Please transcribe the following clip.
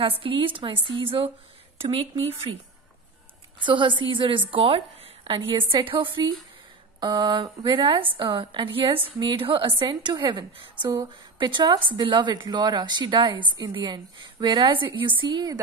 Has pleased my Caesar to make me free. So her Caesar is God and he has set her free, and he has made her ascend to heaven. So Petrarch's beloved Laura, she dies in the end. Whereas you see